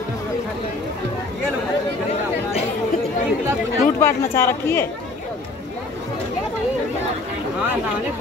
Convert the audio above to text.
लूटपाट मचा रखी है।